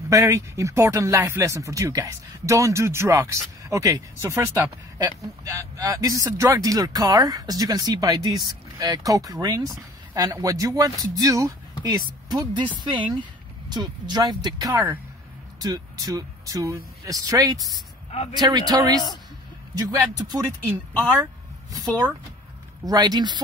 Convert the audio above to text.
Very important life lesson for you guys. Don't do drugs. Okay, so first up, this is a drug dealer car, as you can see by these coke rings. And what you want to do is put this thing to drive the car to straight territories. You got to put it in R4 riding.